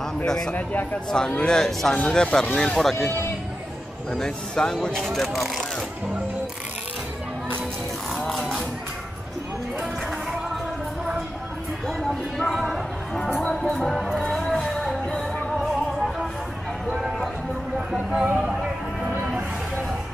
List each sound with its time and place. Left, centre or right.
0.3 s speech: centre
2.0 s speech: left
2.5 s speech: centre
4.1 s speech: centre
5.1 s speech: centre
8.2 s speech: centre
12.6 s speech: centre
13.7 s music: centre
16.9 s a sound: centre
17.9 s a sound: right